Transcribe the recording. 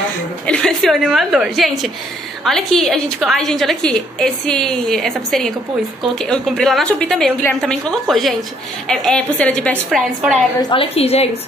Ele vai ser o animador. Gente, olha aqui, a gente... Ai, gente, olha aqui. Essa pulseirinha que eu pus. Coloquei, eu comprei lá na Shopee também. O Guilherme também colocou, gente. É pulseira de Best Friends Forever. Olha aqui, gente.